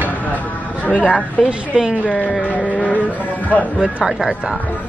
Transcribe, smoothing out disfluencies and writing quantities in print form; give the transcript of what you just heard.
We got fish fingers with tartar sauce.